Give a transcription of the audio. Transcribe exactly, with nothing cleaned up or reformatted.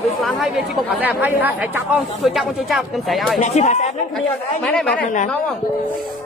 វាស្លានហើយវាជីបុកអាសែបហើយថាស្រែកចាប់អងជួយចាប់អងជួយចាប់ខ្ញុំស្រែកឲ្យ អ្នកជិះផាសែបហ្នឹងគ្នាឯង មែនទេមែនទេបង។